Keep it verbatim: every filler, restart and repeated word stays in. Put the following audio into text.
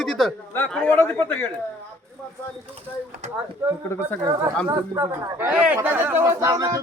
तिथं. लाकूड वाढवते पत्ता. इकडं सगळ्यांचं आमचं.